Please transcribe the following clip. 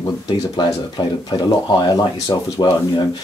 Well, these are players that have played a lot higher, like yourself as well, and you know,